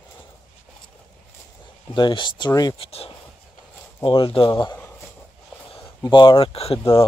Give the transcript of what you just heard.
They stripped all the bark, the